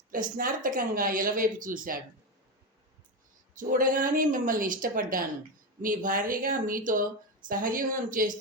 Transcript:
ప్రశ్నార్థకంగా ఇలవైపు చూశాడు. చూడగానే మిమ్మల్ని ఇష్టపడ్డాను. మీ భార్యగా మీతో సహజీవనం చేస్తూ.